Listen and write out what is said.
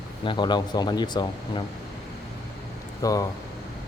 นะของเรา 2022 นะครับ ก็